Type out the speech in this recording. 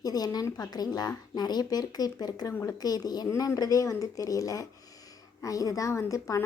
இது என்னன்னு பார்க்குறீங்களா? நிறைய பேருக்கு இப்போ இருக்கிறவங்களுக்கு இது என்னன்றதே வந்து தெரியல. இதுதான் வந்து பனை.